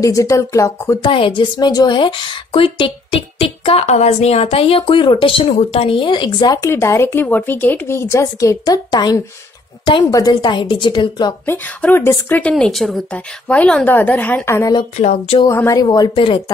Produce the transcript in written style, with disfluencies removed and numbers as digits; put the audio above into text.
Digital clock होता है जिसमें जो है कोई टिक टिक टिक का आवाज नहीं आता है या कोई रोटेशन होता नहीं है। Exactly directly what we get, we just get the time. Time बदलता है डिजिटल क्लॉक में और वो discrete in nature होता है। While on the other hand analog clock जो हमारे वॉल पे रहता।